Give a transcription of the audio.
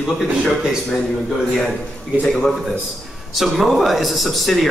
Look at the showcase menu and go to the end, you can take a look at this. So MOVA is a subsidiary.